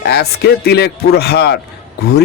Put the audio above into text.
আজকে তিলকপুর হাট ঘুরে।